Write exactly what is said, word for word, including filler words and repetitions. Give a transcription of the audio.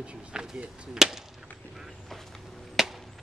Pitchers that hit too.